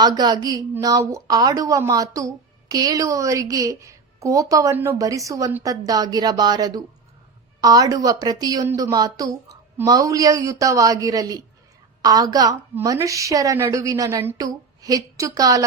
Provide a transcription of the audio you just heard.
ಹಾಗಾಗಿ ನಾವು ಆಡುವ ಮಾತು ಕೇಳುವವರಿಗೆ ಕೋಪವನ್ನು ಬರಿಸುವಂತದ್ದಾಗಿರಬಾರದು. ಆಡುವ ಪ್ರತಿಯೊಂದು ಮಾತು ಮೌಲ್ಯಯುತವಾಗಿರಲಿ. ಆಗ ಮನುಷ್ಯರ ನಡುವಿನ ನಂಟು ಹೆಚ್ಚು ಕಾಲ.